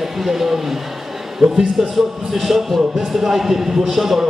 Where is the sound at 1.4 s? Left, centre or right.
Right.